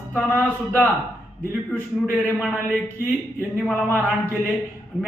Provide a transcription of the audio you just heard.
असताना सुद्धा दिलीप विष्णू डेरे म्हणाले की यांनी मला मारहाण केले. मी.